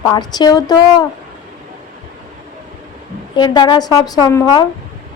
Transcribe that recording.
পারছেও তো, এর দ্বারা সব সম্ভব।